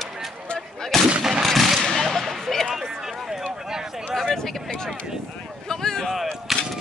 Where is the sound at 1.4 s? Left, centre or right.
Centre.